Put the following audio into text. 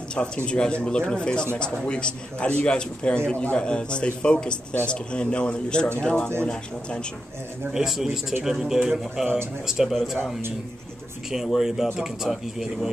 Tough teams you guys are going to be looking to face in the next couple weeks. How do you guys prepare and get you guys stay focused at the task at hand, knowing that you're starting to get a lot more national attention? Basically, just take every day a step at a time. I mean, you can't worry about the Kentuckys. We have to worry